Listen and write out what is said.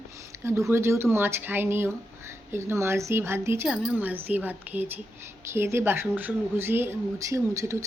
দুপুরে যেহেতু মাছ খাইনিও, এই জন্য মাছ দিয়ে ভাত দিয়েছি, আমিও মাছ দিয়ে ভাত খেয়েছি। খেয়ে দিয়ে বাসন টাসন গুছিয়ে গুছিয়ে মুছে টুছে।